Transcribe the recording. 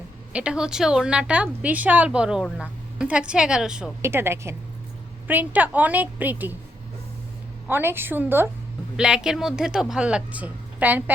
এটা হচ্ছে ওড়নাটা, বিশাল বড় ওড়না, থাকছে 1100। এটা দেখেন, প্রিন্টটা অনেক প্রিটি, অনেক সুন্দর। ব্ল্যাকের মধ্যে তো ভাল লাগছে। প্যান্ট।